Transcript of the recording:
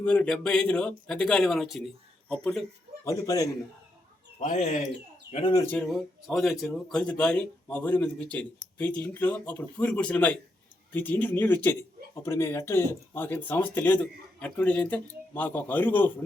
1975లో పెద్ద గాలివాన వచ్చింది. అప్పుడు మల్లుపల్లి నిన్న ఎడలూరు చెరువు, సౌదరి చెరువు కలుదు బారి మా ఊరి మీదకి వచ్చేది. ప్రతి ఇంట్లో అప్పుడు పూరి గుడిసెలు మాయి, ప్రతి ఇంటికి నీళ్ళు వచ్చేది. అప్పుడు మేము ఎట్లా, మాకు ఎంత సంస్థ లేదు. ఎట్లుండేది అంటే మాకు ఒక అరుగు.